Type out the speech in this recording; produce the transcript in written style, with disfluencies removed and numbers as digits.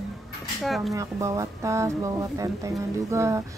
Suami aku bawa tas, bawa tentengan juga.